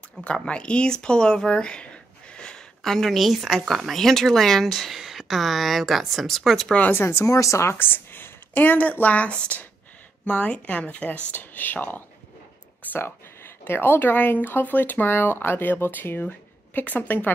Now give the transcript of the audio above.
I've got my Ease pullover. Underneath, I've got my Hinterland. I've got some sports bras and some more socks. And at last, my Amethyst shawl. So they're all drying. Hopefully tomorrow I'll be able to pick something from.